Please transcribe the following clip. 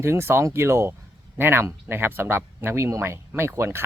ถึง 2 กิโลแนะนำนะครับสำหรับนักวิ่งมือใหม่ไม่ควรขาด